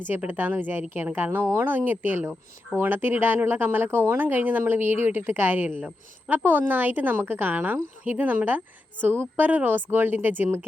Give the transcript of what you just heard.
പരിചയപ്പെടുത്താമെന്ന് വിചാരിക്കുകയാണ്. കാരണം ഓണം ഇങ്ങ് എത്തിയല്ലോ. ഓണത്തിനിടാനുള്ള കമ്മലൊക്കെ ഓണം കഴിഞ്ഞ് നമ്മൾ വീഡിയോ ഇട്ടിട്ട് കാര്യമില്ലല്ലോ. അപ്പോൾ ഒന്നായിട്ട് നമുക്ക് കാണാം. ഇത് നമ്മുടെ സൂപ്പർ റോസ് ഗോൾഡിന്റെ ജിമിക്കി.